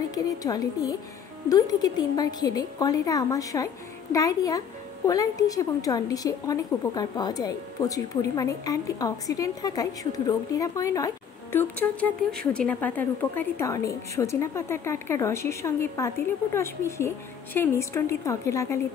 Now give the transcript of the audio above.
নারিকেলের জলে নিয়ে 2 থেকে 3 বার খেলে কলেরা, আমাশয়, ডায়রিয়া, কোলাইটিস এবং জন্ডিসে অনেক উপকার পাওয়া যায়। প্রচুর পরিমাণে অ্যান্টিঅক্সিডেন্ট থাকায় শুধু রোগ নিরাময় নয়, রূপচর্চাতেও সজিনা পাতার উপকারিতা অনেক। সজিনা পাতার টাটকা রসের সঙ্গে পাতিলেবুর রস মিশিয়ে সেই মিশ্রণটি ত্বকে লাগালে।